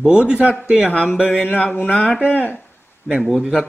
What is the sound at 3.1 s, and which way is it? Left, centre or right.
Speech, centre.